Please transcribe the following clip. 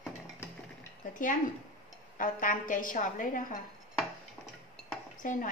กระเทียมเอาตามใจชอบเลยนะคะ ใส่หน่อย